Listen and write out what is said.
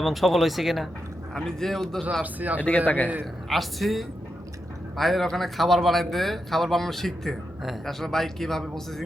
এবং সফল হয়েছে কিনা? আমি যে উদ্দেশ্যে আসছি, আসলে এদিকে তাকায়। আমি আসছি ভাইয়ের ওখানে খাবার বানাইতে, খাবার বানানো শিখতে। হ্যাঁ। আসলে ভাই কিভাবে প্রসেসিং।